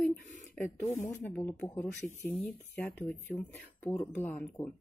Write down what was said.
То можна було по хорошій ціні взяти оцю Пур Бланку.